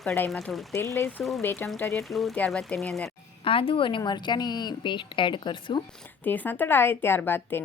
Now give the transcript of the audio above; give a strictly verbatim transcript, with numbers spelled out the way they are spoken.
કડાઈમાં થોડું તેલ લઈશું, બે ચમચા જેટલું. ત્યારબાદ તેની અંદર આદુ અને મરચાંની પેસ્ટ એડ કરશું. તે સંતળાય ત્યારબાદ તેને.